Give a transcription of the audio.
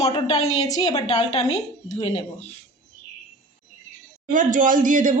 মটর ডাল নিয়েছি, এবার ডালটা আমি ধুয়ে নেব। এবার জল দিয়ে দেব।